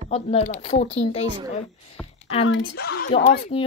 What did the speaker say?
I don't know, like 14 days ago, and you're asking.